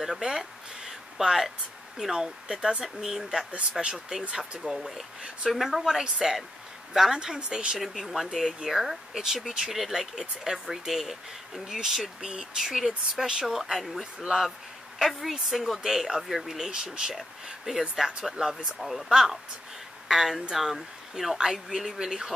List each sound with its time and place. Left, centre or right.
0.0 s a sound: centre
2.0 s speech: centre
4.7 s speech: centre
7.9 s speech: centre
12.2 s speech: centre
12.6 s speech: centre
18.8 s speech: centre